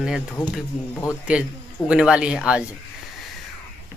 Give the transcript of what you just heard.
धूप भी बहुत तेज उगने वाली है आज।